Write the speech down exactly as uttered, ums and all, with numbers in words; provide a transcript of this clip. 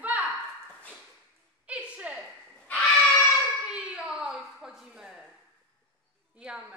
Dwa. I trzy. I oj, wchodzimy. Jamę.